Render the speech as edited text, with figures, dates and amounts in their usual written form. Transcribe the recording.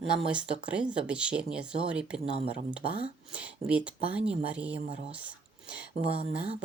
Намисто кризу "Вечірні зорі" під номером 2 від пані Марії Мороз. Вона